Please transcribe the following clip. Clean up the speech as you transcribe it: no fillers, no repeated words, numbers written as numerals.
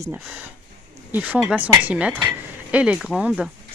Ils font 20 cm et les grandes.